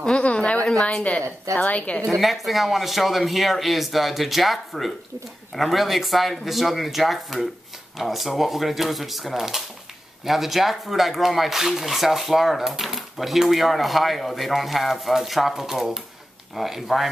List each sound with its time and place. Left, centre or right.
0.0 s a sound: left
0.8 s a woman's voice: left
2.0 s speech: centre